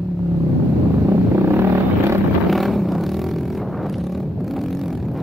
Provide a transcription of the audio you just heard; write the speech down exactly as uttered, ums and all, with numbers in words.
(no speech)